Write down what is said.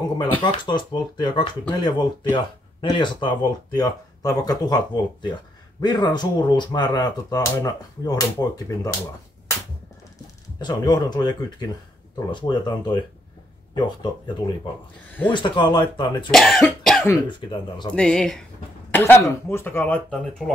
Onko meillä 12 volttia, 24 volttia, 400 volttia tai vaikka 1000 volttia. Virran suuruus määrää aina johdon poikkipinta-alaa. Ja se on johdon suojakytkin. Tuolla suojataan toi johto ja tulipalo. Muistakaa laittaa niitä sulakkeita. Me yskitään täällä samassa. Niin. Muistakaa laittaa niitä.